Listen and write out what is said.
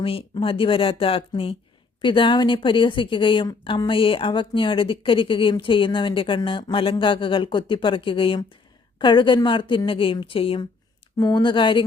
മതിവരാത്ത അഗ്നി. പിതാവിനെ പരിഹസിക്കുകയും അമ്മയെ അവജ്ഞയോടെ ധിക്കരിക്കുകയും ചെയ്യുന്നവന്റെ കണ്ണ് മലങ്കാക്കകൾ കൊത്തിപ്പറിക്കുകയും കഴുകന്മാർ തിന്നുകയും ചെയ്യും. മൂന്ന് കാര്യങ്ങൾ.